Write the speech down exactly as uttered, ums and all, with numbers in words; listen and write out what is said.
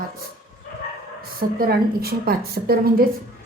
सत्तर आणि एकशे पाच. सत्तर म्हणजेच.